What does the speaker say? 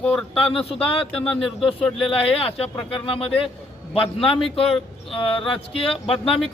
कोर्टानं सुद्धा त्यांना निर्दोष सोडलेलं आहे. अशा प्रकरणामध्ये बदनामी, राजकीय बदनामी.